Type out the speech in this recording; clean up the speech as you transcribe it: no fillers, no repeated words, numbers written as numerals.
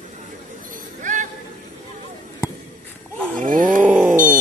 Oh.